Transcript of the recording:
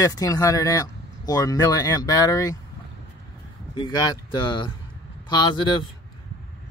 1500 amp or milliamp battery. We got the positive.